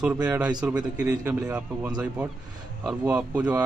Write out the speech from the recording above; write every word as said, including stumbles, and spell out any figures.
सौ रुपये या ढाई सौ रुपये तक की रेंज का मिलेगा आपको बोनसाई पॉट। और वो आपको जो।